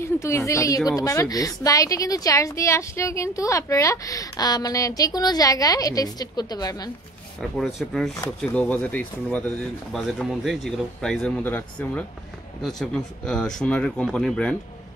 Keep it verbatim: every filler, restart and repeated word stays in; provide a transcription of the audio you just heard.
কিন্তু ইজিলি ইয়ে করতে পারবেন। বা এটা কিন্তু চার্জ দিয়ে আসলেও কিন্তু আপনারা মানে যে কোনো জায়গায় এটা স্টার্ট করতে পারবেন। তারপর হচ্ছে আপনার সবচেয়ে লো বাজেটে স্টোন বাজেটের মধ্যে যেগুলো প্রাইসের মধ্যে রাখছি আমরা, এটা হচ্ছে আপনার সোনারের কোম্পানির ব্র্যান্ড।